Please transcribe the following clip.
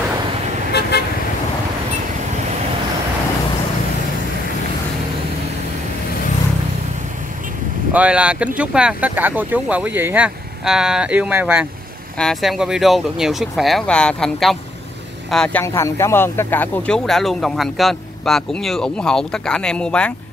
Rồi là kính chúc ha tất cả cô chú và quý vị ha, yêu mai vàng, xem qua video được nhiều sức khỏe và thành công. Chân thành cảm ơn tất cả cô chú đã luôn đồng hành kênh và cũng như ủng hộ tất cả anh em mua bán.